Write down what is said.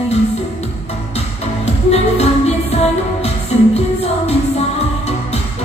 Nắng vàng biển xanh, rừng thiên rộng dài.